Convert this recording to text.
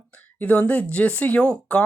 இது வந்து ஜெஸ்ஸியும்.